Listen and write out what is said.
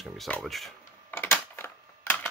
Can be salvaged.